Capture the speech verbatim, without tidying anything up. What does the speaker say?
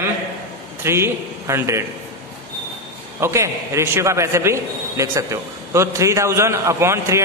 M three hundred. Okay, ratio का आप ऐसे भी लिख सकते हो। तो three thousand upon three.